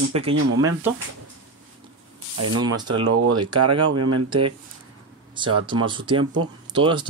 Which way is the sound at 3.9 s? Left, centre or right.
Right.